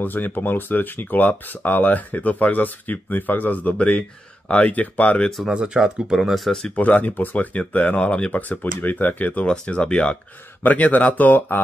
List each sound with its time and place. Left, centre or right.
0.0 s speech: left
3.7 s speech: centre
5.5 s speech: centre
6.2 s speech: centre
6.7 s speech: left
10.6 s speech: left